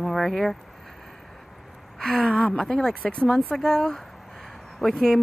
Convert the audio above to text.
Over here. I think like 6 months ago, we came.